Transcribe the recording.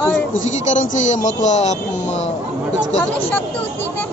उसी के कारण से ये मौत हुआ, आप कुछ हमें शक तो उसी में।